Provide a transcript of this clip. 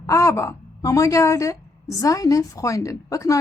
Aber, ama geldi. Seine Freundin. Bakın.